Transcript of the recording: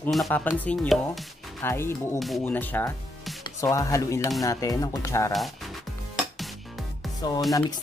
Kung napapansin nyo, ay buo-buo na siya. So, hahaluin lang natin ng kutsara. So, na-mix.